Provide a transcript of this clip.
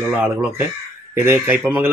ആളുകളൊക്കെ ഇത് കയ്പമംഗലം.